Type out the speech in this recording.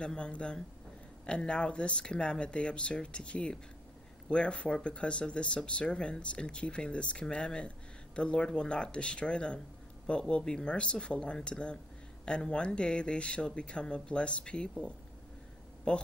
Among them. And now this commandment they observe to keep. Wherefore, because of this observance in keeping this commandment, the Lord will not destroy them, but will be merciful unto them, and one day they shall become a blessed people.